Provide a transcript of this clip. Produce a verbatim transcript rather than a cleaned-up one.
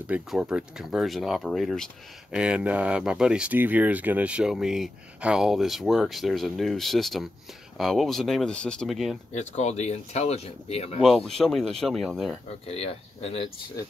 The big corporate conversion operators. And uh, my buddy Steve here is gonna show me how all this works. There's a new system. Uh, what was the name of the system again? It's called the Intelligent B M S. Well, show me the show me on there. Okay, yeah, and it's it's.